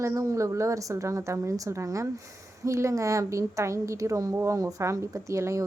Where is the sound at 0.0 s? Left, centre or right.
Right.